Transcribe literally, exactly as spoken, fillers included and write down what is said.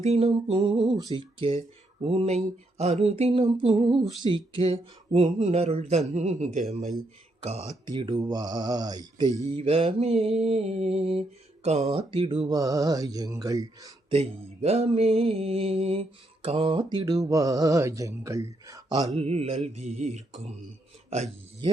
தினம் பூசிக்க உன்னை அனுதினம் பூசிக்க உன்னருள் தந்தமை காத்திடுவாய் தெய்வமே, காத்திடுவாய் எங்கள் தெய்வமே, காத்திடுவாய் எங்கள் அல்லல் தீர்க்கும் ஐய.